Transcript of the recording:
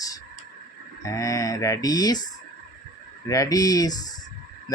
হ্যাঁ, radish, radish.